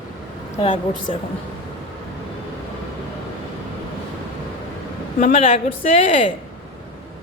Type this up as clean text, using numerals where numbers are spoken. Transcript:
রাগ উঠছে এখন। মামা রাগ উঠছে।